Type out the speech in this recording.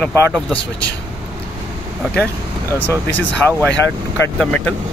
Part of the switch. Okay, so this is how I had to cut the metal.